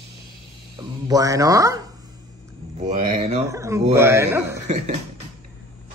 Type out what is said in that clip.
Bueno. Bueno, bueno.